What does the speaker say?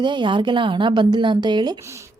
ಯಾರಿಗೆಲ್ಲ ಹಣ ಬಂದಿಲ್ಲ ಅಂತ ಹೇಳಿ.